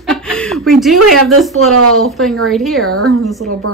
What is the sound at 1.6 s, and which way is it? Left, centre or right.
Speech, right.